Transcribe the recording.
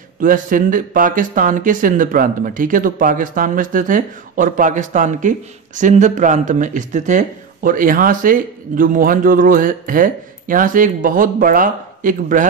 तो यह सिंध, पाकिस्तान के सिंध प्रांत में, ठीक है, तो पाकिस्तान में स्थित है और पाकिस्तान के सिंध प्रांत में स्थित है। और यहाँ से जो मोहनजोदड़ो है, यहाँ से एक बहुत बड़ा, एक बृहद।